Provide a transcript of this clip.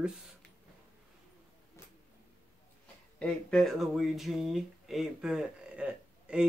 8-bit Luigi, 8-bit.